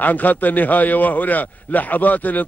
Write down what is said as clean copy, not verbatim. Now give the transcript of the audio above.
عن خط النهاية. وهنا لحظات.